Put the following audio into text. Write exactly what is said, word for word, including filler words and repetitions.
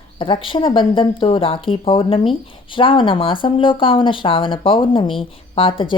రక్షణ బంధంతో రాఖీ పౌర్ణమి, శ్రావణ మాసంలో కావున శ్రావణ పౌర్ణమి, పాత.